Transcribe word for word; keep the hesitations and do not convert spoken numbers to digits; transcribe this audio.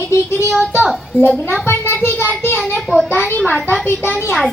દીકરીઓ તો લગ્ન પણ નથી કરતી અને પોતાની માતા પિતાની.